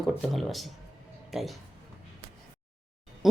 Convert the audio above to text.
করতে ভালোবাসি, তাই।